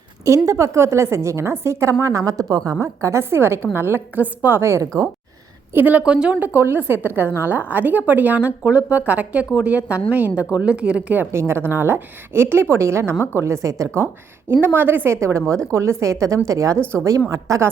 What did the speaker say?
இந்த பக்குவத்தில் செஞ்சிங்கன்னா சீக்கிரமாக நமத்து போகாமல் கடைசி வரைக்கும் நல்ல கிறிஸ்பாகவே இருக்கும். இதில் கொஞ்சோண்டு கொள்ளு சேர்த்துருக்கிறதுனால அதிகப்படியான கொழுப்பை கரைக்கக்கூடிய தன்மை இந்த கொள்ளுக்கு இருக்குது அப்படிங்கிறதுனால இட்லி பொடியில் நம்ம கொள்ளு சேர்த்துருக்கோம். இந்த மாதிரி சேர்த்து விடும்போது கொள்ளு சேர்த்ததும் தெரியாது, சுவையும் அட்டகாச.